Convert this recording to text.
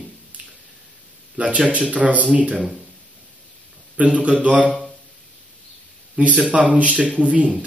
la ceea ce transmitem, pentru că doar ni se par niște cuvinte.